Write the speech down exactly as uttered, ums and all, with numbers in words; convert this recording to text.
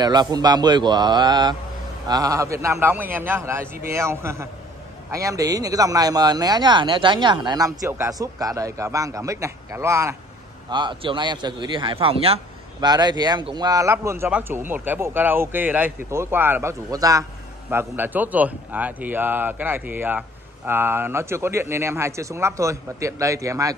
Loa full ba mươi của à, Việt Nam đóng anh em nhá, là gi bê lờ. Anh em để ý những cái dòng này mà né nhá, né tránh nhá. Đấy, năm triệu cả súp, cả đầy, cả vang, cả mic này, cả loa này. Đó, chiều nay em sẽ gửi đi Hải Phòng nhá. Và đây thì em cũng lắp luôn cho bác chủ một cái bộ karaoke ở đây. Thì tối qua là bác chủ có ra và cũng đã chốt rồi. Đấy, thì uh, cái này thì uh, uh, nó chưa có điện nên em hai chưa xuống lắp thôi. Và tiện đây thì em hai.